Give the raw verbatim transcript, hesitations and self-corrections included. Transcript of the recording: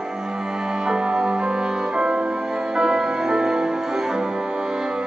(no speech)